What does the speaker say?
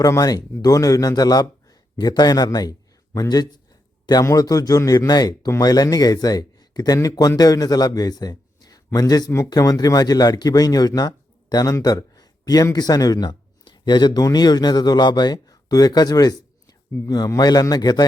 प्रमाणे दोन योजनांचा लाभ घेता येणार नाही. म्हणजेच त्यामुळे तो जो निर्णय आहे तो महिलांनी घ्यायचा आहे की त्यांनी कोणत्या योजनेचा लाभ घ्यायचा आहे. म्हणजेच मुख्यमंत्री माझी लाडकी बहीण योजना, त्यानंतर PM किसान योजना, याच्या दोन्ही योजनेचा जो लाभ आहे तो एकाच वेळेस महिलांना घेता.